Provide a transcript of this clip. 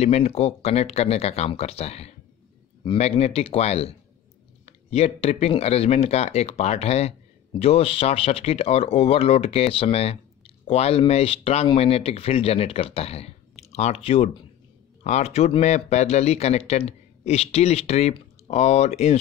Element को connect करने का काम करता है। मैग्नेटिक कॉइल, ये ट्रिपिंग अरेंजमेंट का एक पार्ट है जो शॉर्ट सर्किट और ओवरलोड के समय कॉइल में strong magnetic field generate करता है। आर्च्यूड में parallelly connected steel strip और।